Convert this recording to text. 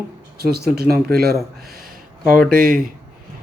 చూస్తుంటున్నాం ప్రియులారా. కాబట్టి.